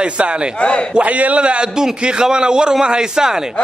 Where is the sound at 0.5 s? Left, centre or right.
Left.